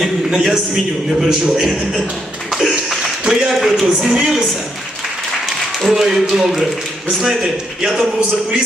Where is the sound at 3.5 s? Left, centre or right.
Centre.